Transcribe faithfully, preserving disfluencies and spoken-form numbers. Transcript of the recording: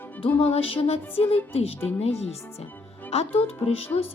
Думала, що на цілий тиждень наїсться, а тут прийшлося.